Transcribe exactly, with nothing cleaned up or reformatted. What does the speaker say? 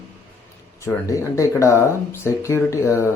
చూడండి, అంటే ఇక్కడ సెక్యూరిటీ.